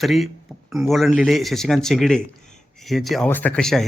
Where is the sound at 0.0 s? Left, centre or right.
Centre.